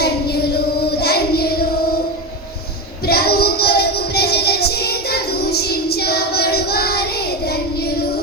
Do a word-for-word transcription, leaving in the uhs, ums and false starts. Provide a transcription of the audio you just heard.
ధన్యులు, ధన్యులు. ప్రభువు కొరకు ప్రజల చేత దూషించబడువారే ధన్యులు.